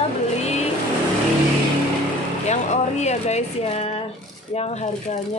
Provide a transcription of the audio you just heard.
Beli yang ori ya guys ya, yang harganya.